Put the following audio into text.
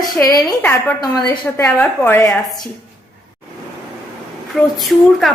সেরে নিই, তারপর তোমাদের সাথে আবার পরে আসছি। প্রচুর।